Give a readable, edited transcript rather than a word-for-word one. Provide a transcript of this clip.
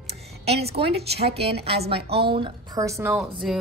And it's going to check in as my own personal Zoom.